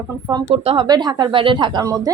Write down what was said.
Confirm করতে হবে, ঢাকার বাইরে, ঢাকার মধ্যে।